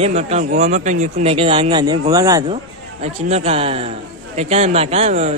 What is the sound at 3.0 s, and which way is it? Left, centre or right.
A man's voice, right.